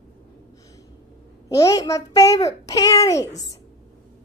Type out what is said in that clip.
You ate my favorite panties.